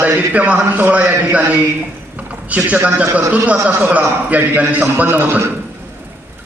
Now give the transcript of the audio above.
दैदिप्यमान सोहळा या ठिकाणी, शिक्षकांच्या कर्तृत्वाचा सोहळा या ठिकाणी संपन्न होतोय.